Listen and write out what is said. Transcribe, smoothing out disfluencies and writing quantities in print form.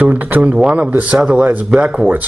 turned one of the satellites backwards.